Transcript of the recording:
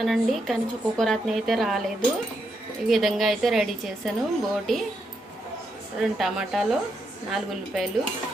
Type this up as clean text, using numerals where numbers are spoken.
అండి, కానీ చుక్కకూర అయితే రాలేదు. ఈ విధంగా అయితే రెడీ చేశాను. బోటి, 2 టమాటాలు, 4 ఉల్లిపాయలు.